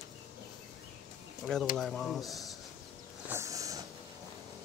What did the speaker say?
ありがとうございます。